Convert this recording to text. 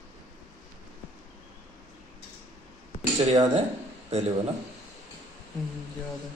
Picture याद है पहले वाला? याद है।